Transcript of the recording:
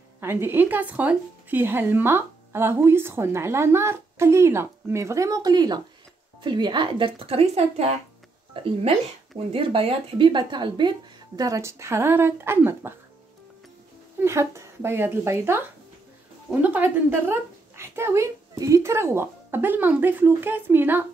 عندي une casserole فيها الماء راهو يسخن على نار قليله، mais vraiment قليله. في الوعاء درت قريصه تاع الملح وندير بياض حبيبه تاع البيض بدرجة حرارة المطبخ. نحط بياض البيضة ونقعد ندرب حتى وين يترغوى قبل ما نضيف له كاس من.